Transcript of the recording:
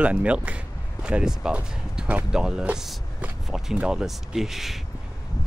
And milk, that is about $12, $14 ish.